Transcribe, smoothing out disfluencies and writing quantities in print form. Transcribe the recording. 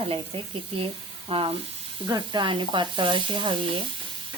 घालायचं आहे, किती घट्ट आणि पातळ अशी हवी आहे.